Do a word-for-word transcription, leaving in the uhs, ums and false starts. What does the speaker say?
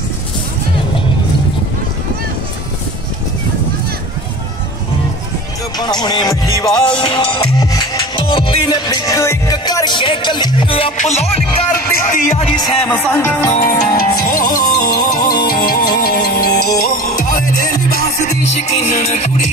बनाने महीवाल तोती ने पिक एक करके क्लिक अपलोड कर दित्ती आड़ी सैमसंग तो। काले दे लिबास दी शकीनन कुड़ी।